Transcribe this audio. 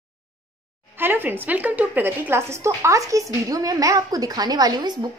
Hello friends, welcome to Pragati classes. तो आज की इस वीडियो में मैं आपको दिखाने वाली हूँ इस बुक।